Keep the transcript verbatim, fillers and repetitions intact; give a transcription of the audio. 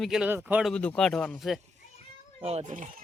ગયેલું છે, ખડ બધું કાઢવાનું છે. હવે.